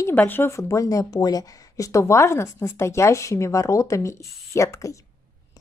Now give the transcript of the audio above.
И небольшое футбольное поле, и, что важно, с настоящими воротами и сеткой.